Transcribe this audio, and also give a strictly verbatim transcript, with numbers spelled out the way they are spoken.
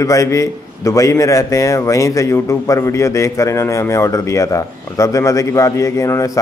भाई भी दुबई में रहते हैं, वहीं से यूट्यूब पर वीडियो देखकर इन्होंने हमें ऑर्डर दिया था। और सबसे मज़े की बात यह कि इन्होंने।